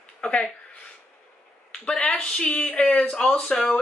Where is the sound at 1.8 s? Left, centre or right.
Left.